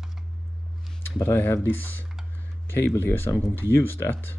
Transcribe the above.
But I have this cable here, so I'm going to use that.